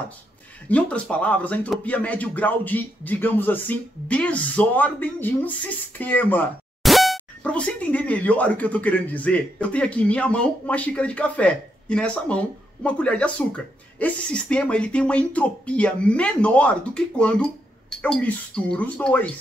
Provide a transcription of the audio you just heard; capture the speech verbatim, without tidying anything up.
Em outras palavras, a entropia mede o grau de, digamos assim, desordem de um sistema. Para você entender melhor o que eu estou querendo dizer, eu tenho aqui em minha mão uma xícara de café e nessa mão uma colher de açúcar. Esse sistema ele tem uma entropia menor do que quando eu misturo os dois.